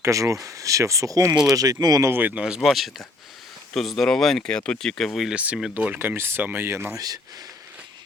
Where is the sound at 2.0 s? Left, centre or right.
Right.